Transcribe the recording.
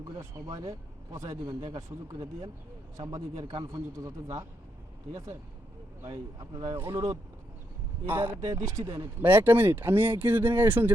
করে সবাই পৌঁছায় দিবেন, দেখার সুযোগ করে দিয়েন, সাংবাদিকের কান পর্যন্ত যাতে যা, ঠিক আছে ভাই, আপনারা অনুরোধ, এটাতে দৃষ্টি দেন একটু। ভাই একটা মিনিট, আমি কিছুদিন আগে শুনছি।